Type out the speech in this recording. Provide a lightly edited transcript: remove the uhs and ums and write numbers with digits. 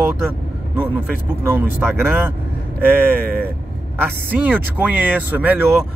No Facebook não, no Instagram. Assim eu te conheço, é melhor.